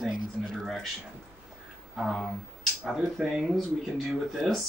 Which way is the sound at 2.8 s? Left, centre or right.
Centre.